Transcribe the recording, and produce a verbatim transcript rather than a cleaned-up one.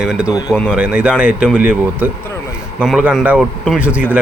ഇവന്റെ തൂക്കം എന്ന് പറയുന്നത്. ഇതാണ് ഏറ്റവും വലിയ പോത്ത്. നമ്മൾ കണ്ടാൽ ഒട്ടും വിശ്വസിക്കത്തില്ല.